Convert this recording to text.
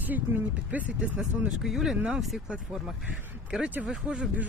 Пишіть мені, підписуйтесь на Солнышко Юлі на всіх платформах. Коротше, виходжу, біжу.